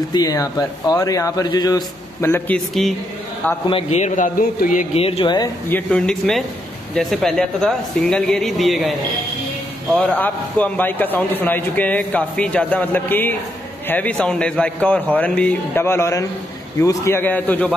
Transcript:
मिलती है यहाँ पर। और यहाँ पर जो मतलब कि इसकी आपको मैं गियर बता दूं तो ये गियर जो है ये ट्विन डिस्क में जैसे पहले आता था सिंगल गियर ही दिए गए हैं। और आपको हम बाइक का साउंड तो सुना ही चुके हैं, काफ़ी ज़्यादा मतलब कि हैवी साउंड है इस बाइक का। और हॉर्न भी double horn use किया गया है। तो जो।